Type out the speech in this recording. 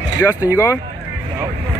Justin, you going? No.